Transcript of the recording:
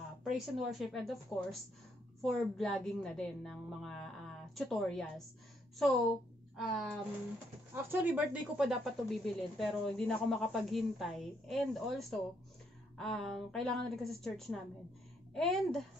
Praise and worship and of course, for vlogging na din ng mga tutorials. So, actually, birthday ko pa dapat to bibilin, pero hindi na ako makapaghintay. And also, kailangan na rin kasi sa church namin. And,